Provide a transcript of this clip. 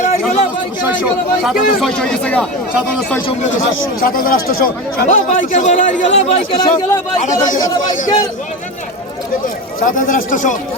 7600, 7600 গেছে গা, 7600, 7800, 7800, 7800।